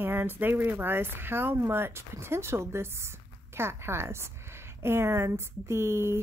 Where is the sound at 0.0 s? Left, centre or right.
Right.